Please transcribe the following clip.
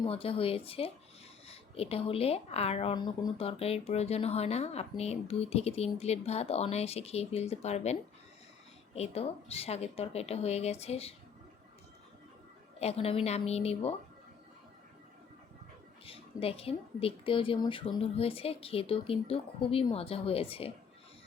মজা হয়েছে। এটা হলে আর অন্য কোনো তরকারির প্রয়োজন হয় না। আপনি 2 থেকে 3 প্লেট ভাত অনায়াসে খেয়ে ফেলতে পারবেন। এই তো শাকের তরকারিটা হয়ে গেছে, এখন আমি নামিয়ে নিব। দেখেন, দেখতেও যেমন সুন্দর হয়েছে, খেতেও কিন্তু খুবই মজা হয়েছে।